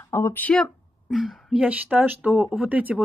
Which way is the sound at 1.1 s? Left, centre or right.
Right.